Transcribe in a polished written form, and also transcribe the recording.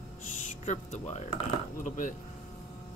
Strip the wire down a little bit.